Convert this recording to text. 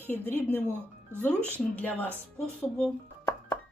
Дрібнемо зручним для вас способом.